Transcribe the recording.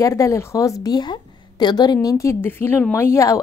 الجردل الخاص بيها، تقدري ان انتي تضيفي له المية أو.